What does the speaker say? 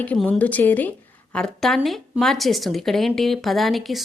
ముందు చేరి అర్థాన్ని మార్చేస్తుంది. ఇక్కడ ఏంటి, పదానికి